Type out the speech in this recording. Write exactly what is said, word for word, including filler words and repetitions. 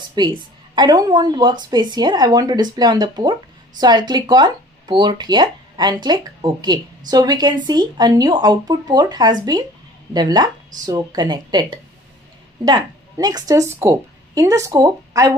Space. I don't want workspace here. I want to display on the port. So I'll click on port here and click OK. So we can see a new output port has been developed. So connect it. Done. Next is scope. In the scope, I